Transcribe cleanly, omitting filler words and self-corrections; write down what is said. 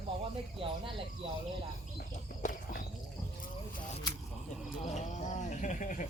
บอกว่าไม่เกี่ยวนั่นแหละเกี่ยวเลยล่ะ